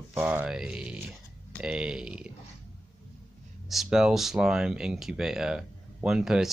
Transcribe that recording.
By a Spellslime Incubator, 1 per